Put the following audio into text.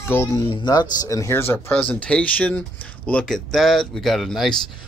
Golden nuts, and here's our presentation. Look at that. We got a nice